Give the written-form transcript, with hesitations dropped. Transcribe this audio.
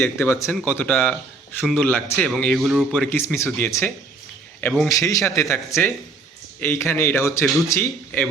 দেখতে পাচ্ছেন কতটা সুন্দর লাগছে এবং এগুলোর উপরে কিশমিশও দিয়েছে এবং সেই সাথে থাকছে এইখানে এটা হচ্ছে লুচি।